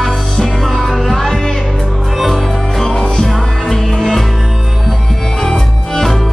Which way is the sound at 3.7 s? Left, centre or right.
Centre.